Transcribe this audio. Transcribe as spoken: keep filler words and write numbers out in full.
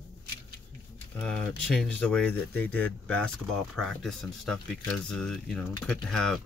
Uh, changed the way that they did basketball practice and stuff because, uh, you know, couldn't have.